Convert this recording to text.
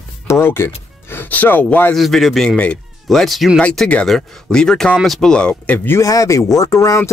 Broken. So why is this video being made? Let's unite together. Leave your comments below. If you have a workaround to